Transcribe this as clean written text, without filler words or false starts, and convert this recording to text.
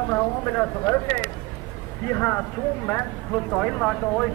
Over med deres beredskab. De har to mand på døgnvagt over i.